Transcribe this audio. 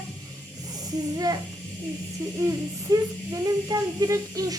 Siz benim tam direkt.